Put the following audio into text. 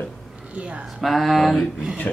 Yeah. Smile.